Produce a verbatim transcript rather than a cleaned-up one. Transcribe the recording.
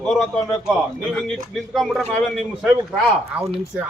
ಗೌರವ ತಗೊಬೇಕು. ನೀವ್ ಹಿಂಗ್ ನಿಂತ್ಕೊಂಡ್ಬಿಟ್ರೆ ನಾವೇನ್ ನಿಮ್ ಸೇವಕ್ರಾ? ನಾವು ನಿಮ್.